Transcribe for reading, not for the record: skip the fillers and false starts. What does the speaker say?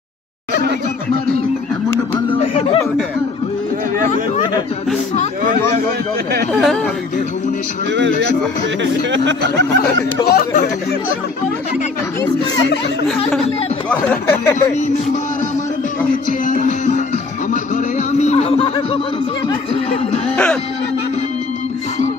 আমার ঘরে আমি।